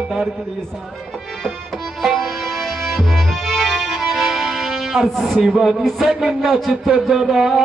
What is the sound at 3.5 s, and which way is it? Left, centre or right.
Music, centre.